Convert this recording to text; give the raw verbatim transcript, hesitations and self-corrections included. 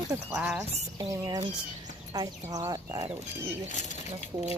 Yoga class, and I thought that it would be kind of cool.